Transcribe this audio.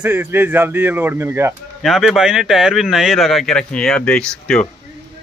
इसलिए जल्दी ये लोड मिल गया। यहाँ पे भाई ने टायर भी नए लगा के रखे हैं, आप देख सकते हो।